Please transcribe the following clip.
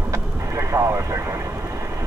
Check holler, check 90.